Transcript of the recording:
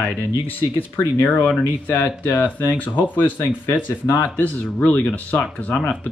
And you can see it gets pretty narrow underneath that thing. So hopefully this thing fits. If not, this is really going to suck because I'm going to have to put